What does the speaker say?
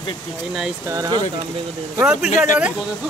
भाई nice car, हाँ कामरे को दे दो। थोड़ा पीछे आ जाओ रे।